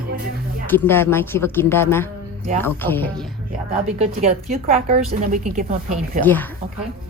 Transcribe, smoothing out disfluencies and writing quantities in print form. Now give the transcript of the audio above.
กินได้ไหมคิดว่ากินได้ไหม Yeah. Okay, yeah. Yeah, that'll be good to get a few crackers and then we can give him a pain pill. Yeah. Okay.